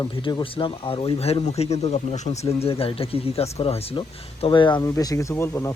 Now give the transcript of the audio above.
Video করছিলাম, আর ওই ভাইয়ের মুখেই কিন্তু আপনারা শুনছিলেন যে গাড়িটা কি কি কাজ করা হয়েছিল। তবে আমি বেশি কিছু বলবো না।